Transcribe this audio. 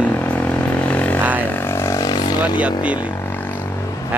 Haya, swali ya pili.